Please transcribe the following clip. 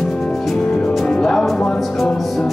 Keep your loved ones close.